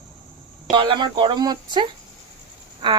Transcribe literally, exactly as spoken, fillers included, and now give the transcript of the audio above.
জল আমার গরম হচ্ছে।